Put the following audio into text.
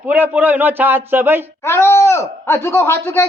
પૂરેપૂરો એનો છાત છે ભાઈ. કાળો, હજુ કહું સાચું કે.